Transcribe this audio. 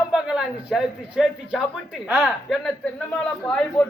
பங்களாங்க சேர்த்து சேர்த்து சாப்பிட்டு என்ன தென்னை மேல பாய் போட்டு.